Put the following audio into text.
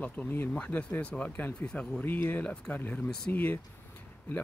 الأفلاطونية المحدثة، سواء كان الفيثاغورية، الأفكار الهرمسية.